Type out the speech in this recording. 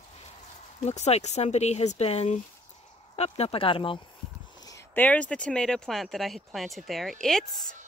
Looks like somebody has been... Oh, nope, I got them all. There's the tomato plant that I had planted there. It's